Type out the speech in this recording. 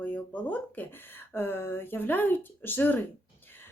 Оболонки являють жири.